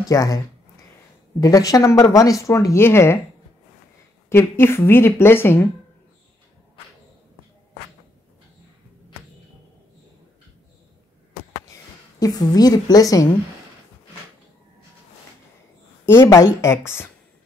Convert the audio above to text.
क्या है। Deduction number 1 student ये है कि if we replacing a by x।